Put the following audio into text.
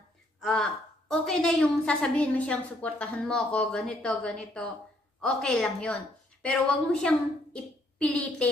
Okay na yung sasabihin mo siyang suportahan mo ako, ganito, ganito. Okay lang yon. Pero wag mo siyang ipilitin.